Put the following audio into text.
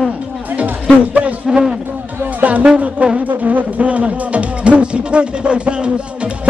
Dos 10 quilômetros da nona corrida de rua de Gama, nos 52 anos.